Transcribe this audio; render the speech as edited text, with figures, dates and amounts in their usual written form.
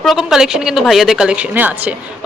রকম কালেকশন কিন্তু ভাইয়াদের কালেকশনে আছে।